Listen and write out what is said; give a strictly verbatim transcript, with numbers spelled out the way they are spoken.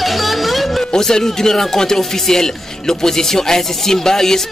Aux allures d'une rencontre officielle, l'opposition A S Simba U S.